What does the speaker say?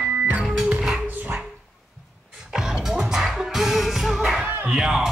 Yeah.